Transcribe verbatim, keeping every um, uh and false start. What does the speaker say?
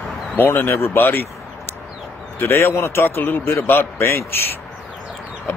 Morning, everybody. Today I want to talk a little bit about bench.